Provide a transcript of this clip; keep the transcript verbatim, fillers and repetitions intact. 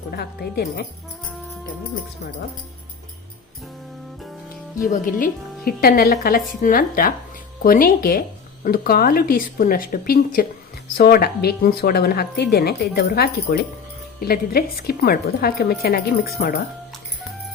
ಕೂಡ ಹಾಕ್ತಾ ಇದ್ದೇನೆ. ಮಿಕ್ಸ್ ಮಾಡುವ. ಇವಾಗ ಇಲ್ಲಿ ಹಿಟ್ಟನ್ನೆಲ್ಲ ಕಲಸಿದ ನಂತರ ಕೊನೆಗೆ ಒಂದು ಕಾಲು ಟೀ ಸ್ಪೂನಷ್ಟು pinch soda, baking ಸೋಡಾವನ್ನು ಹಾಕ್ತಾ ಇದ್ದೇನೆ. ಇದ್ದವರು ಹಾಕಿಕೊಳ್ಳಿ, ಇಲ್ಲದಿದ್ದರೆ ಸ್ಕಿಪ್ ಮಾಡ್ಬೋದು. ಹಾಕಿ ಒಮ್ಮೆ ಚೆನ್ನಾಗಿ ಮಿಕ್ಸ್ ಮಾಡುವ.